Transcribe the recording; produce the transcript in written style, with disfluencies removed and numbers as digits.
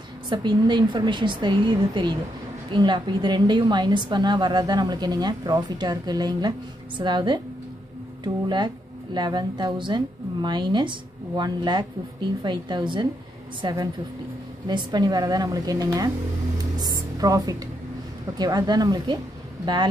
So அப்போ இந்த informations தெரியுது, இது தெரியுது, ஓகேங்களா? அப்போ இது ரெண்டையும் மைனஸ் பண்ணால் வர்றதான் நம்மளுக்கு என்னங்க? ப்ராஃபிட்டாக இருக்குது இல்லைங்களா? ஸோ அதாவது 2,11,000 minus 1,55,750 less பண்ணி வரதான் நம்மளுக்கு என்னங்க? ப்ராஃபிட். ஓகே, அதுதான் நம்மளுக்கு பேலன்ஸ்.